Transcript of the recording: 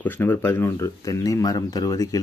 Question number 11, தென்னை மரம் தருவது.